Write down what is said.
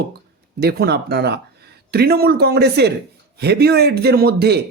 দেখুন আপনারা, তৃণমূল কংগ্রেসের হেভিওয়েটদের মধ্যে।